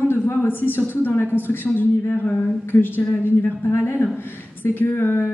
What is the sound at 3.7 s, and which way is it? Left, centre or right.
A woman's voice, left.